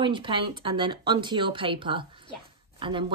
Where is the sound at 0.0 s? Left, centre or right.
Centre.